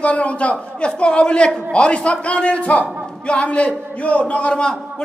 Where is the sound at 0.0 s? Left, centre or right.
Left.